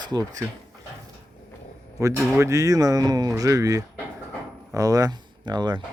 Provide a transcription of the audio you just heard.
Хлопці. Водії, ну, живі. Але.